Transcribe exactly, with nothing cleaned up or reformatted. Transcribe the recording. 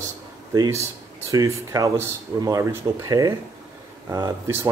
These two Calvus were my original pair. Uh, this one.